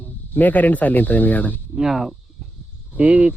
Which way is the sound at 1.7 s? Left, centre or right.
Centre.